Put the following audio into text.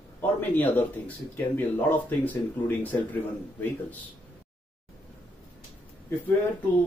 or many other things. It can be a lot of things, including self-driven vehicles. If we were to